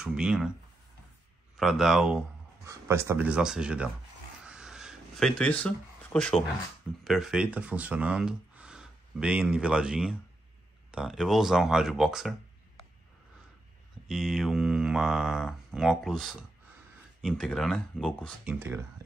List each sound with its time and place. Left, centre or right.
0.0 s speech: centre
1.6 s speech: centre
4.5 s a sound: centre
7.1 s speech: centre
14.0 s speech: centre